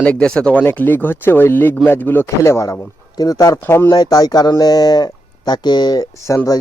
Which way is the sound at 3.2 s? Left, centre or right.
Left.